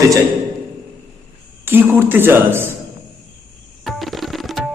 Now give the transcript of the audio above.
চাই। কি করতে চাস?